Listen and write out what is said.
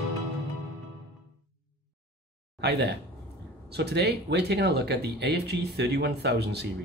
Hi there. So today we're taking a look at the AFG 31000 series.